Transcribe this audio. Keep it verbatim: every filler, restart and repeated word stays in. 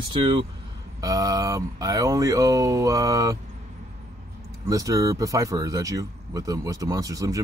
Two. Um, I only owe uh, Mister Pfeiffer. Is that you with the what's the Monster Slim Jim?